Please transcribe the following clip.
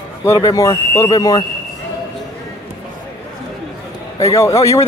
A little bit more, a little bit more. There you go. Oh, you were